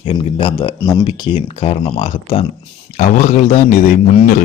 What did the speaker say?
என்கின்ற அந்த நம்பிக்கையின் காரணமாகத்தான் அவர்கள்தான் இதை முன்னிறுத்தி.